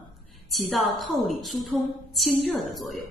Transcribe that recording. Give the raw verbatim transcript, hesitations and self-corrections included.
起到透里疏通、清热的作用。